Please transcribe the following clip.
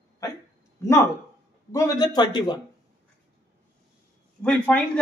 Right? Now go with the 21. We'll find the